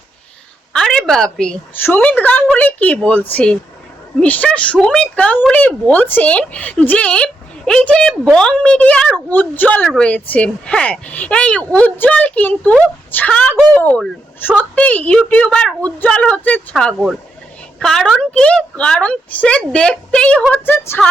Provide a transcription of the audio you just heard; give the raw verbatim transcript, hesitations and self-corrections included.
আরে বাপরে, সুমিত গাঙ্গুলি কি বলছে? মিস্টার সুমিত গাঙ্গুলি বলছেন যে এই যে বং মিডিয়ার উজ্জ্বল রয়েছে, হ্যাঁ, এই উজ্জ্বল কিন্তু ছাগল। সত্যি ইউটিউবার উজ্জ্বল হচ্ছে ছাগল। কারণ কি? কারণ সে দেখতেই হচ্ছে।